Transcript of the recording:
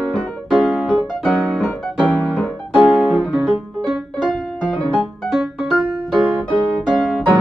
(no speech)